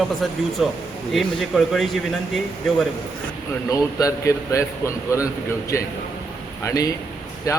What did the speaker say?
पासत दिवचो ही म्हजी कळकळीची विनंती. देव बरें करूं. 9 तारखेर प्रेस कॉन्फरन्स घेवचें आनी त्या.